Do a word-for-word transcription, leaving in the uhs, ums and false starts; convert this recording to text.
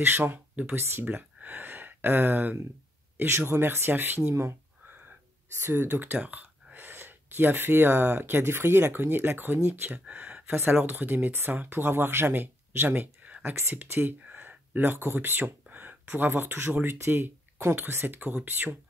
Des champs de possibles. Euh, et je remercie infiniment ce docteur qui a fait, euh, qui a défrayé la, la chronique face à l'ordre des médecins pour avoir jamais, jamais accepté leur corruption, pour avoir toujours lutté contre cette corruption.